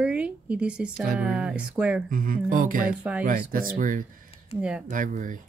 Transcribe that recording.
This is a square. You know, Wi-Fi square. That's where. Yeah. Library.